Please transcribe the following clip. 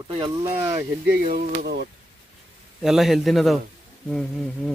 ಒಟ್ಟು ಎಲ್ಲ ಹೆಲ್ದಿಯಾಗಿ ಅದಾವ ಒಟ್ಟು. ಎಲ್ಲ ಹೆಲ್ದಿನ ಅದಾವ. ಹ್ಞೂ ಹ್ಞೂ ಹ್ಞೂ.